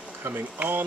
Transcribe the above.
Coming on.